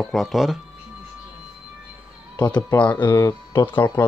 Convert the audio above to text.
Calculator. Tot calculatorul.